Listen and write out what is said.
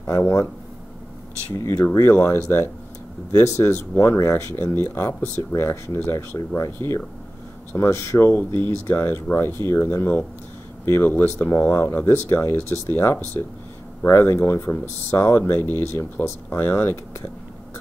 I want you to realize that this is one reaction and the opposite reaction is actually right here. So I'm going to show these guys right here, and then we'll be able to list them all out. Now this guy is just the opposite. Rather than going from solid magnesium plus ionic